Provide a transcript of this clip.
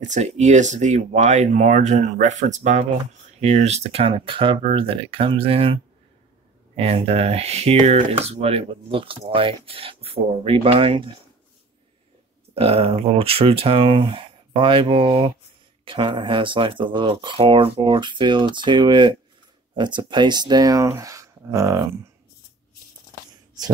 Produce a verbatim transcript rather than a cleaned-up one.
It's a E S V wide margin reference Bible. Here's the kind of cover that it comes in. And uh, here is what it would look like before a rebind. A uh, little True Tone Bible. Kind of has like the little cardboard feel to it. It's a paste down. Um, so